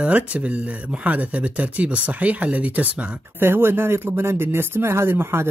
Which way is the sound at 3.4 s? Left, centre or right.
Right.